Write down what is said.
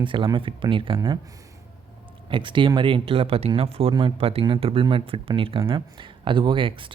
எல்லாமே ஃபிட் பண்ணியிருக்காங்க. எக்ஸ்டிஏ மாதிரி இன்டீரியரில் பார்த்தீங்கன்னா ஃப்ளோர் மேட் பார்த்தீங்கன்னா triple mat fit பண்ணியிருக்காங்க. அதுபோக எக்ஸ்ட்ரா.